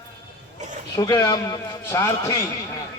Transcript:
શું કે આમ સારથી.